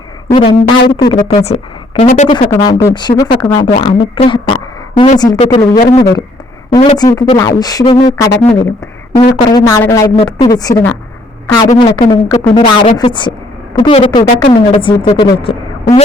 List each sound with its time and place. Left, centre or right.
0.3 s speech: centre
2.5 s a woman's voice: centre
12.5 s a woman's voice: left